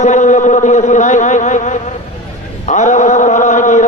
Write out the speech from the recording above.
సెకండ్లలో పూర్తి చేస్తున్నాయి. ఆరవ స్థానానికి.